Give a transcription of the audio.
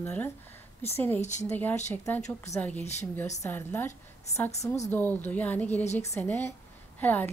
Bir sene içinde gerçekten çok güzel gelişim gösterdiler. Saksımız doldu. Yani gelecek sene herhalde.